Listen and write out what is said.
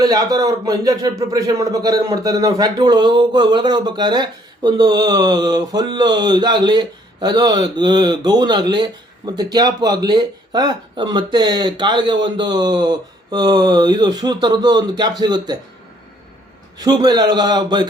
ಯಾವ ಥರ work, injection preparation ಮಾಡ್ಬೇಕಾದ್ರೆ ಏನು ಮಾಡ್ತಾರೆ? ನಾವು ಫ್ಯಾಕ್ಟ್ರಿ ಒಳಗಡೆ ಹೋಗ್ಬೇಕಾದ್ರೆ ಒಂದು ಫುಲ್ಲು ಇದಾಗಲಿ, ಅದು ಗೌನ್ ಆಗಲಿ, ಮತ್ತು ಕ್ಯಾಪ್ ಆಗಲಿ, ಮತ್ತು ಕಾಲಿಗೆ ಒಂದು ಇದು ಶೂ ಥರದ್ದು ಒಂದು ಕ್ಯಾಪ್ ಸಿಗುತ್ತೆ. ಶೂ ಮೇಲೆ.